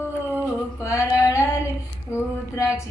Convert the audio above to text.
ಕೊರಳಲ್ಲಿ ರುದ್ರಾಕ್ಷಿ.